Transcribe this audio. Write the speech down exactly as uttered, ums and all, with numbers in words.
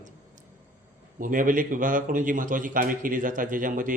भूमी अभिलेख विभागाकडून जी महत्त्वाची कामे केली जातात, ज्याच्यामध्ये.